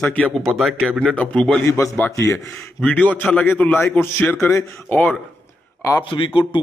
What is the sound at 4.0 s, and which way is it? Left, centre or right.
Speech, left.